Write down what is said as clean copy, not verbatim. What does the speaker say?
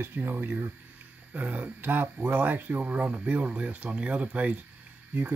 You know, your type, well, actually over on the build list on the other page, you can